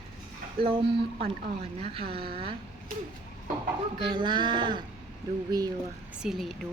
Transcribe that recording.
ลมอ่อนๆนะคะ เบลล่า ดูวิวสิริดู